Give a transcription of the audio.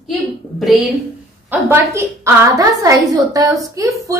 कि ब्रेन, और बाकी आधा साइज होता है उसकी फुल।